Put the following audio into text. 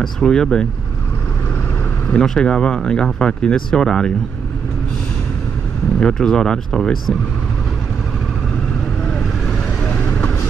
Mas fluía bem. E não chegava a engarrafar aqui nesse horário. Em outros horários talvez sim.